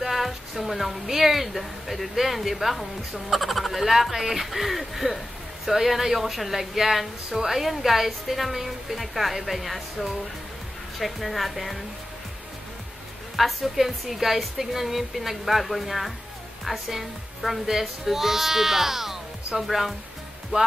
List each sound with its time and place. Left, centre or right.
0.0 s a woman's voice: centre
13.4 s speech: centre
20.5 s music: right